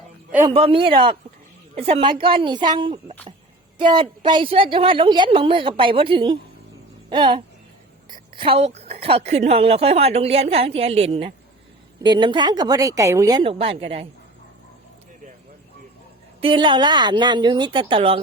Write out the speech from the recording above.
เออ บ่มีดอก สมัยก่อนนี่สั่งเจิดไปสวดจะฮอดโรงเรียน บางมื้อก็ไปบ่ถึง เออ เขาขึ้นห้องแล้วค่อยฮอดโรงเรียน ครั้งเที่ยเล่นนะ เล่นนำทางก็บ่ได้ไกลโรงเรียนดอก บ้านก็ได้ ตื่นแล้วละอาบน้ำอยู่ มีแต่ตะลอง